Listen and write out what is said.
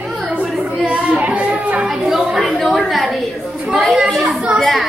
What is that? I don't want to know what that is. What is that?